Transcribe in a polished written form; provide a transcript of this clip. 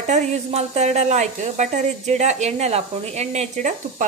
Butter use ಮಲ್ತರ್ಡ ಲಾಯ್ಕ್, butter ಇಜ್ಜಿಡ ಎಣ್ಣೆ ಲಾಪುಂಡು, ಎಣ್ಣೆ ಇಜ್ಜಿಡ ತುಪ್ಪ.